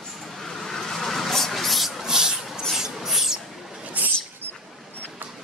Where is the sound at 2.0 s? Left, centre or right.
Right.